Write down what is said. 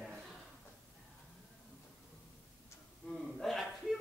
I feel.